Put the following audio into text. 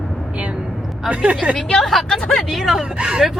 M. 아, 민경 아까 전에 리로.